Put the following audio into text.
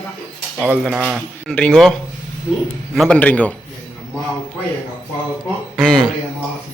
அவள் தானா? பண்ணுறீங்கோ? என்ன பண்ணுறீங்கோ? எங்கள் அம்மாவுக்கும் எங்கள் அப்பாவுக்கும். அமாவாசை.